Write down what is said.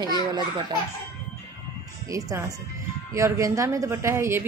ये वाला दुपट्टा इस तरह से, ये ऑर्गेन्जा में दुपट्टा है, ये भी।